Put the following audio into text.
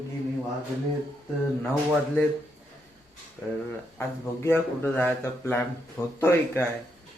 वाजलेत 9 वाजलेत. तर आज बघूया कुठं जायचा प्लॅन होतोय काय.